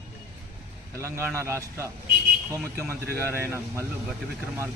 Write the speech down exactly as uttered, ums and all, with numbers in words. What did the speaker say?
తెలంగాణ రాష్ట్ర ఉప ముఖ్యమంత్రి గారైన మల్లు భట్టి విక్రమార్క.